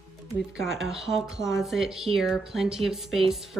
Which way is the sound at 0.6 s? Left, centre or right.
Centre.